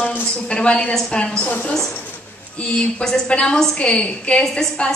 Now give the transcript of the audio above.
Súper válidas para nosotros y pues esperamos que este espacio